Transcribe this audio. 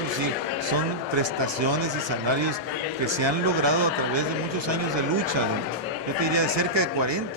Sí, son prestaciones y salarios que se han logrado a través de muchos años de lucha, yo te diría de cerca de 40.